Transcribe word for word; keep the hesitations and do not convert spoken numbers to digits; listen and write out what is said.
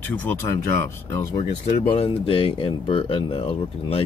Two full-time jobs. I was working Schlitterbahn in the day and Bur and I was working the night.